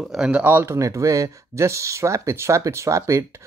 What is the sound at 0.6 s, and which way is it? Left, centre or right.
Speech, right.